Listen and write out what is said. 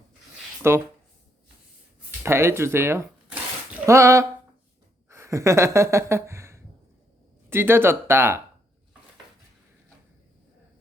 또 다 해주세요. 아! 찢어졌다.